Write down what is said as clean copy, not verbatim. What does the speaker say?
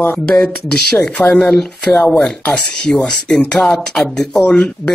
Bade the Sheikh final farewell as he was interred at the old.